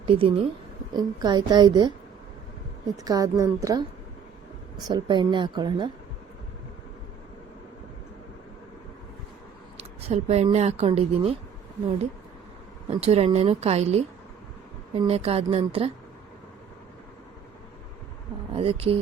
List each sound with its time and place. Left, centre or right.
0.1 s a woman's voice: right
3.0 s speech: centre
4.9 s speech: centre
9.7 s speech: right
12.9 s a woman's voice: right
18.5 s a woman's voice: right